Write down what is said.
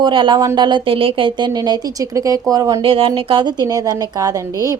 కూర ఎలా వండాలో తెలియకైతే నేనైతే చిక్కుడుకాయ కూర వండేదాన్ని కాదు, తినేదాన్ని కాదండి.